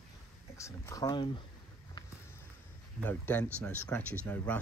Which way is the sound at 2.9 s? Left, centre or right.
Centre.